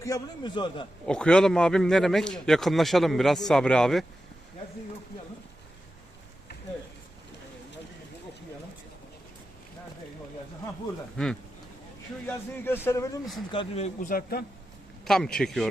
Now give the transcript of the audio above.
Okuyabilir miyiz orada? Okuyalım abim, ne demek? Yakınlaşalım biraz Sabri abi. Yazıyı okuyalım. Evet. Yazımızı okuyalım. Nerede o yazı? Ha, burada. Hı. Şu yazıyı gösterebilir misiniz Kadri Bey uzaktan? Tam çekiyorum.